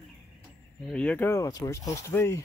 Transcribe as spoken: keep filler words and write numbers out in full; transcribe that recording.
There you go. That's where it's supposed to be.